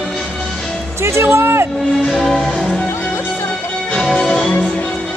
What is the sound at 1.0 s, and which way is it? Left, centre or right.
Speech, right.